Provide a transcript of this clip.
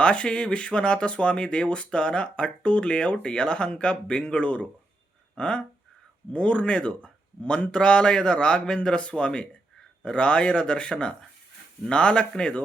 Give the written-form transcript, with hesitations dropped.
ಕಾಶಿ ವಿಶ್ವನಾಥ ಸ್ವಾಮಿ ದೇವಸ್ಥಾನ, ಅಟ್ಟೂರ್ ಲೇಔಟ್, ಯಲಹಂಕ, ಬೆಂಗಳೂರು. ಮೂರನೇದು ಮಂತ್ರಾಲಯದ ರಾಘವೇಂದ್ರ ಸ್ವಾಮಿ ರಾಯರ ದರ್ಶನ. ನಾಲ್ಕನೇದು.